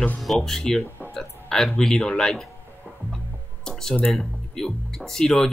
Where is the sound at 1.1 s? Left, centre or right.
Centre.